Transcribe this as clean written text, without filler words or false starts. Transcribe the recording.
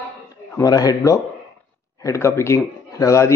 हमारा head block, head का picking लगा दिया।